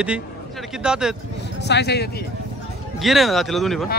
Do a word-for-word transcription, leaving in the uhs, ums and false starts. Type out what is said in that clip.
किती किती दात आहेत? साय साय येते. गिर आहे ना दातीला दोन्ही पण?